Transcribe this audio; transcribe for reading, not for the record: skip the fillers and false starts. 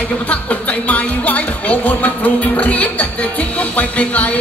ยมทะอดใจไม่ไหวโอ้บนมันปรุงปรี๊ดอยากจะชิดเข้าไปไกลๆ